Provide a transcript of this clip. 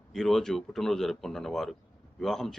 ఈరోజు పుట్టినరోజు జరుపుకుంటున్న వారు వివాహం.